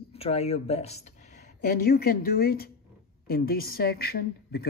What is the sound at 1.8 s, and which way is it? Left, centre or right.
A man's voice, left.